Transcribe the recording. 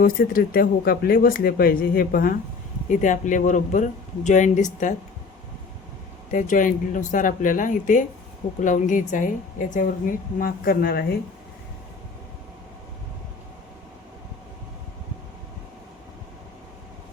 व्यवस्थितरित्या हुक आपले बसले पाहिजे. हे पहा, इथे आपले बरोबर जॉईंट दिसतात. त्या जॉईंटनुसार आपल्याला इथे हुक लावून घ्यायचं आहे. याच्यावर मी मार्क करणार आहे.